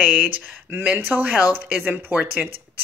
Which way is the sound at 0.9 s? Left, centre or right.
Right.